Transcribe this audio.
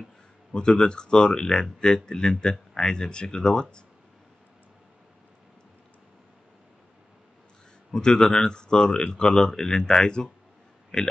وتبدأ تختار الإعدادات اللي انت عايزها بالشكل دوت، وتقدر هنا تختار ال color اللي انت عايزه.